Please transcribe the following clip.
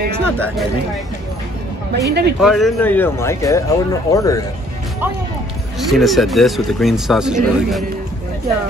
It's not that yummy. But you never Oh, I didn't know you didn't like it. I wouldn't have ordered it. Oh, yeah. Christina said this with the green sauce is really good. Yeah.